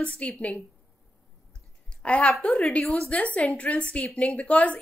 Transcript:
Steepening. I have to reduce the central steepening because